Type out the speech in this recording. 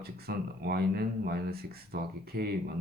직선 y는 마이너스 x 더하기 k.